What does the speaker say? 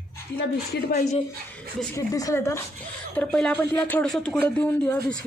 तिला बिस्किट पाहिजे. बिस्किट दिसलं तर पहिलं आपण तिला थोडंसं तुकडं देऊन देऊया बिस्किट.